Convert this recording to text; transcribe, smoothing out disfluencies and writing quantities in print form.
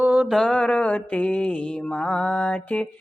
ધરતી માથે.